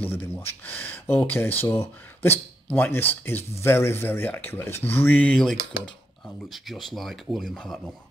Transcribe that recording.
Though they've been washed. Okay, so this likeness is very, very accurate. It's really good and looks just like William Hartnell.